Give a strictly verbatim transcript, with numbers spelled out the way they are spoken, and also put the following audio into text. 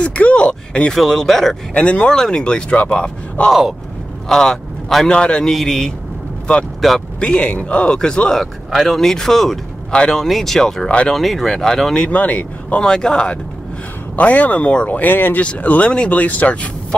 is cool. And you feel a little better. And then more limiting beliefs drop off. Oh, uh, I'm not a needy, fucked up being. Oh, 'cause look, I don't need food. I don't need shelter. I don't need rent. I don't need money. Oh my God. I am immortal. And, and just limiting beliefs starts